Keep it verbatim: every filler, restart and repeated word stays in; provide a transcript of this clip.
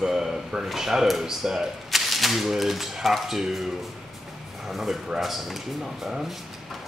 Uh, Burning Shadows that you would have to... Uh, another grass energy, not bad.